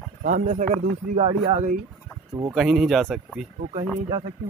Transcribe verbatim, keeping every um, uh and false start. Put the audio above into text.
सामने से अगर दूसरी गाड़ी आ गई तो वो कहीं नहीं जा सकती, वो कहीं नहीं जा सकती।